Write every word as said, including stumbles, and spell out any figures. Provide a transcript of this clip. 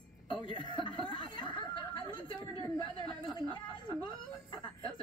Oh, yeah. I looked over during weather and I was like, yes, boots. Those